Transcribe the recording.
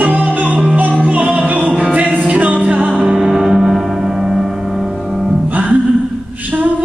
Głodu, od głodu, tęsknota. Warszawa.